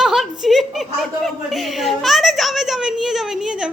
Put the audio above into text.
আরে যাবে যাবে, নিয়ে যাবে নিয়ে যাবে।